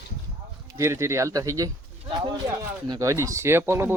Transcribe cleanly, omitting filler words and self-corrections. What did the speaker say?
ધીરે ધીરે હાલતા થઈ જાય. નકર હજી છે પોલો બહુ.